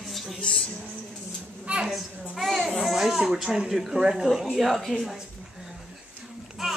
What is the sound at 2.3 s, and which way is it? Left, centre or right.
Speech, centre.